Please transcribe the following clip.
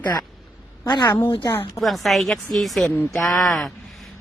กะ มาถามหมู่จ้า เฟืองใส่จักสี่เส้นจ้า